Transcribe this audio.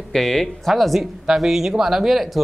Kế khá là dị, tại vì như các bạn đã biết ấy, thường.